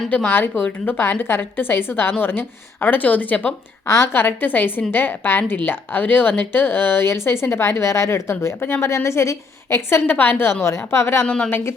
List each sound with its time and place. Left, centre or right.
0.1 s a woman's voice: left
3.8 s a woman's voice: left